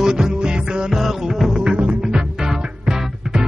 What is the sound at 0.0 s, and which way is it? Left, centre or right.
Music, centre.